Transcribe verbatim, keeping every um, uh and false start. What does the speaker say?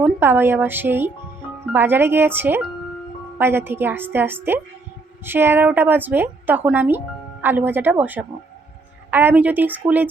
বাবাই আবার সেই বাজারে গিয়েছে, বাজার থেকে আসতে আসতে সে এগারোটা বাজবে, তখন আমি আলু ভাজাটা বসাবো। আর আমি যদি স্কুলে।